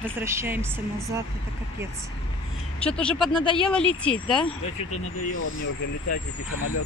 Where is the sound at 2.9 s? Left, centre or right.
Centre.